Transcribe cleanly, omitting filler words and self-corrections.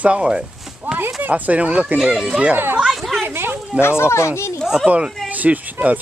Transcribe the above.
Saw it. I seen them looking at it, yeah. No, up on.